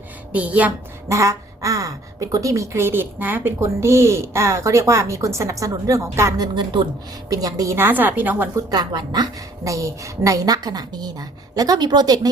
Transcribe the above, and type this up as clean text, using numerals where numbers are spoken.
ดีเยี่ยมนะคะเป็นคนที่มีเครดิตนะ เป็นคนที่เขาเรียกว่ามีคนสนับสนุนเรื่องของการเงินเงินทุนเป็นอย่างดีนะสำหรับพี่น้องวันพุธกลางวันนะในณขณะนี้นะ แล้วก็มีโปรเจกต์ใน